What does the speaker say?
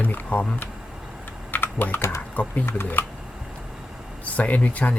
Dynamic Prompt WireGuard Copy ไปเลย Science Fiction.